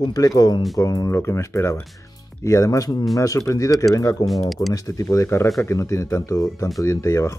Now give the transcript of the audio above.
Cumple con lo que me esperaba. Y además me ha sorprendido que venga como con este tipo de carraca que no tiene tanto diente ahí abajo.